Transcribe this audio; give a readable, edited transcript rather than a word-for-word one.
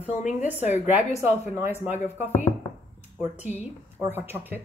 Filming this, so grab yourself a nice mug of coffee or tea or hot chocolate.